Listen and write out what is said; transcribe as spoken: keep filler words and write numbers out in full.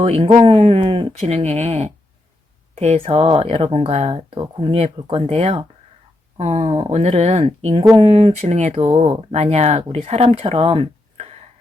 인공지능에 대해서 여러분과 또 공유해 볼 건데요. 어, 오늘은 인공지능에도 만약 우리 사람처럼